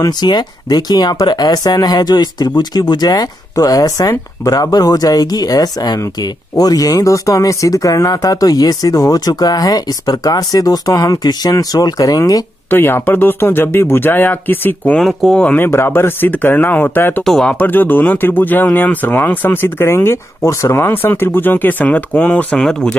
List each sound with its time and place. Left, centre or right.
0.2 s speech: left
12.6 s speech: left
15.0 s speech: centre; by 17.2 s left
17.2 s speech: centre
17.5 s speech: left
22.6 s speech: centre